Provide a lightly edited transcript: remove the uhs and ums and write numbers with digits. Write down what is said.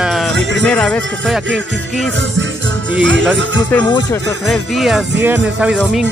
Mi primera vez que estoy aquí en Quisquis y lo disfruté mucho estos 3 días, viernes, sábado y domingo.